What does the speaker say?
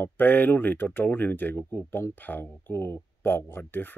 Peb lub hlis rau rau lub hlis no ces kuv kuj poob phaus, kuv kuj pom kuv qhov different.